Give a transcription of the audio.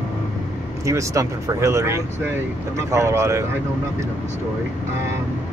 He was stumping for Hillary at the Colorado. I know nothing of the story.